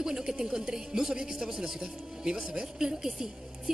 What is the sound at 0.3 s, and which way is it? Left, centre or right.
Speech, right.